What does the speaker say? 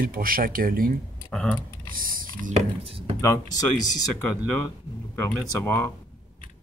Pour chaque ligne. Donc, ça, ici, ce code-là nous permet de savoir.